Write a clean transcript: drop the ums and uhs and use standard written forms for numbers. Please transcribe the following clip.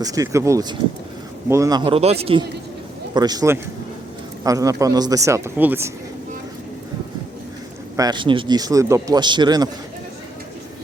Скільки вулиць? Були на Городоцькій, пройшли аж, напевно, з десяток вулиць. Перш ніж дійшли до площі Ринок.